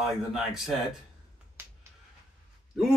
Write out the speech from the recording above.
The Nag's Head. Ooh.